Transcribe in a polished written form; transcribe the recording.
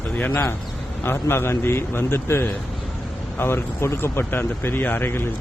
ஏன்னா மகாத்மா காந்தி வந்துட்டு அவருக்கு கொடுக்கப்பட்ட அந்த பெரிய அறைகளில்.